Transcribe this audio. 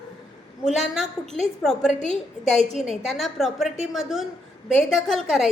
मुलांना कुठलीच प्रॉपर्टी द्यायची नाही, त्यांना प्रॉपर्टीमधून बेदखल करायची.